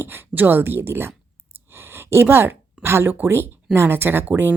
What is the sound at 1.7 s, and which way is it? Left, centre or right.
Gasp, right.